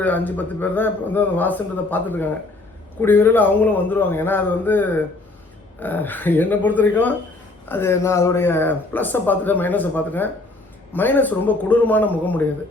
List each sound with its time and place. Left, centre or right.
0.0 s a man's voice: centre